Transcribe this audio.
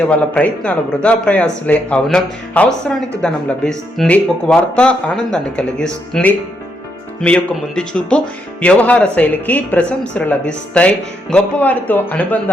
వాళ్ళ ప్రయత్నాలు వృధా ప్రయాసలే అవును. అవసరానికి ధనం లభిస్తుంది. ఒక వార్త ఆనందాన్ని కలిగిస్తుంది. మీ యొక్క ముందు చూపు, వ్యవహార శైలికి ప్రశంసలు లభిస్తాయి. గొప్పవారితో అనుబంధ.